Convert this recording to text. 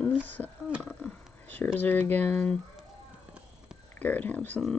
Scherzer again. Garrett Hampson.